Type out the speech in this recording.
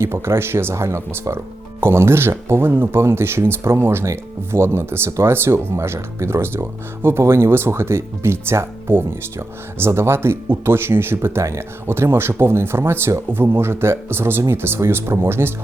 І покращує загальну атмосферу. Командир же повинен упевнити, що він спроможний владнати ситуацію в межах підрозділу. Ви повинні вислухати бійця повністю, задавати уточнюючі питання. Отримавши повну інформацію, ви можете зрозуміти свою спроможність.